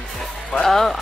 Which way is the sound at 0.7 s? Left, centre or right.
Centre.